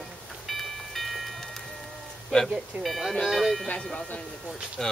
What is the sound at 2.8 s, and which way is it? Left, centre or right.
Speech, centre.